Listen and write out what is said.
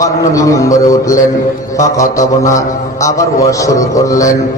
নবী মিম্বরে উঠলেন, ফাখাতাবনা, আবার ওয়াজ শুরু করলেন।